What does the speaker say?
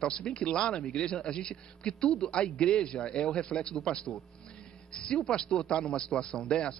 Se bem que lá na minha igreja, a gente. Porque tudo, a igreja é o reflexo do pastor. Se o pastor está numa situação dessa,